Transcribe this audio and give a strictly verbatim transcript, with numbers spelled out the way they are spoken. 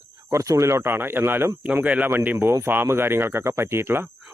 കുറച്ച് ഉള്ളിലോട്ടാണ്, എന്നാലും നമുക്ക് എല്ലാ വണ്ടിയും പോകും. ഫാം കാര്യങ്ങൾക്കൊക്കെ പറ്റിയിട്ടുള്ള.